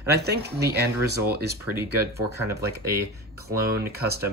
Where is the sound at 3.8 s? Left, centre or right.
Right.